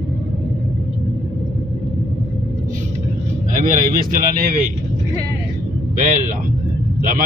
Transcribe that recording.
Amira, hai visto la neve? Bella. La.